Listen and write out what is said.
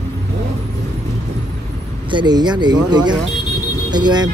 Sẽ để ý nhá, để ý kính nhá. Thank you em.